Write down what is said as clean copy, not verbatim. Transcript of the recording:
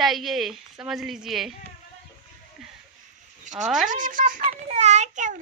जाइए, समझ लीजिए। और।